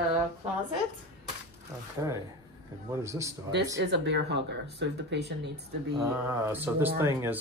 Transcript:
Closet. Okay. And what is this device? This is a Bair Hugger. So if the patient needs to be So this thing is